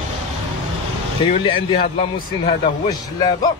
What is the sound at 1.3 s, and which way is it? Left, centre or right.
Speech, centre.